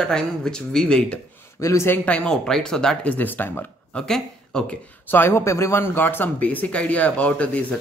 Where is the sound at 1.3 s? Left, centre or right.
Left.